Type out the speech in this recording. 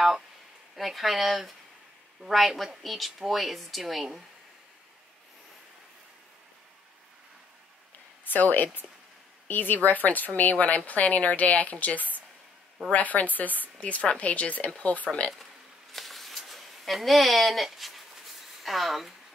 Out, and I kind of write what each boy is doing. So it's easy reference for me when I'm planning our day. I can just reference these front pages and pull from it. And then